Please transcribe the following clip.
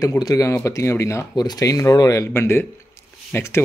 கொடுத்துருக்காங்க பார்த்தீங்க அப்படின்னா ஒரு ஸ்ட்ரெயினரோட ஒரு எல்பண்டு. நெக்ஸ்ட்டு.